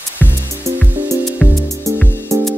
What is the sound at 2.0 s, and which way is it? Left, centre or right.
Music, left.